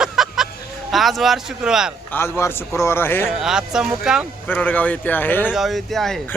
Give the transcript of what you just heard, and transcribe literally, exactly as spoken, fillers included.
आज वार शुक्रवार. आज वार शुक्रवार आहे. आजचा मुक्काम तरडगाव येथे आहे. गाव येथे आहे.